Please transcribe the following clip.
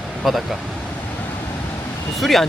바닷가. 술이 안.